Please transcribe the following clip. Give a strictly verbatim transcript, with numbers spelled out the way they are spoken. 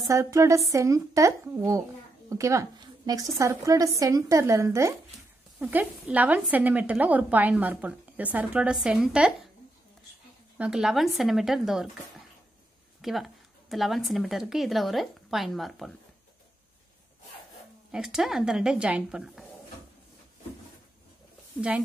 சர்க்கிளோட centre ஓ, ஓகேவா? Next சர்க்கிளோட சென்டர்ல இருந்து நமக்கு லெவன் சென்டிமீட்டர்ல ஒரு பாயிண்ட் மார்க் பண்ணும். இது சர்க்கிளோட சென்டர் நமக்கு லெவன் சென்டிமீட்டர் இந்த இருக்கு, ஓகேவா? இந்த லெவன் சென்டிமீட்டருக்கு இதில் ஒரு பாயிண்ட் மார்க் பண்ணணும். நெக்ஸ்ட் அந்த ரெண்டையும் ஜாயின் பண்ணணும். ஜாயின்.